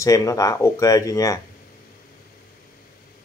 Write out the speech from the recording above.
Xem nó đã ok chưa nha.